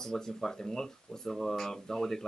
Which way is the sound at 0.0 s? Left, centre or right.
Centre.